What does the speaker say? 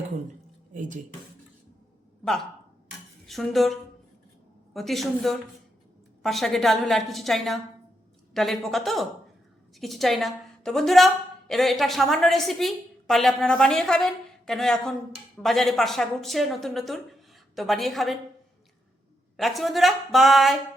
দেখুন এই যে, বাহ, সুন্দর, অতি সুন্দর। পাট শাকের ডাল হলে আর কিছু চাই না, ডালের পোকা তো কিছু চাই না। তো বন্ধুরা, এটা সামান্য রেসিপি, পারলে আপনারা বানিয়ে খাবেন। কেন এখন বাজারে পাট শাক উঠছে নতুন নতুন, তো বানিয়ে খাবেন। রাখছি বন্ধুরা, বাই।